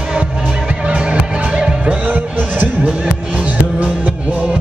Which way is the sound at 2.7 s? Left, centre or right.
Right.